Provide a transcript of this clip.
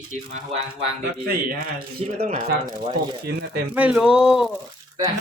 ชิ้นมาวางวางดี สักสี่ห้า ชิ้นมันต้องหนา สัก ไหนวะ หกชิ้นอะเต็ม ไม่รู้ ๆแต่